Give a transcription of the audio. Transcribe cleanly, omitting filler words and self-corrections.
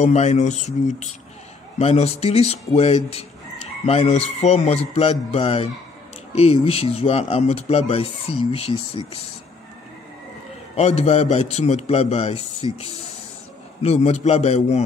Minus root minus 3 squared minus 4 multiplied by a, which is 1, and multiplied by c, which is 6, all divided by 2 multiplied by 6, no, multiplied by 1.